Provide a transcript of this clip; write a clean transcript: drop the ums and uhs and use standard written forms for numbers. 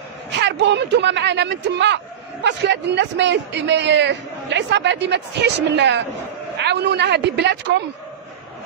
حاربوهم أنتم معنا من تما، parce que هاد الناس ما العصابة هذه ما تستحيش من. عاونونا، هذه بلادكم.